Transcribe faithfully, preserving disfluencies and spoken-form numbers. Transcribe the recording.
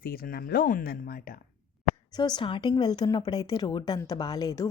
విస్తీర్ణంలో ఉందన్నమాట. So starting వెళ్తున్నప్పుడైతే road అంత బాగాలేదు.